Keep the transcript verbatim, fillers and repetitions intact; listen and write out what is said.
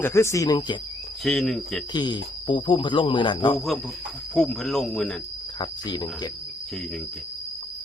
ก็คือสี่หนึ่งเจ็ด สี่หนึ่งเจ็ด ที่ปูพุ่มเพิ่นลงมือนั่นเนาะ ผู้เพิ่มพุ่มเพิ่นลงมือนั่น ครับสี่หนึ่งเจ็ด สี่หนึ่งเจ็ด